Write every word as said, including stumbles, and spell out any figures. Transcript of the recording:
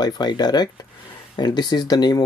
Wi-Fi Direct, and this is the name of